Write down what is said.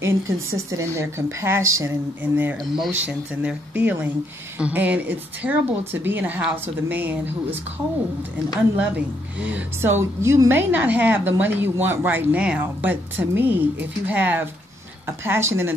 Inconsistent in their compassion and in their emotions and their feeling. And it's terrible to be in a house with a man who is cold and unloving. So you may not have the money you want right now, but to me, if you have a passion and a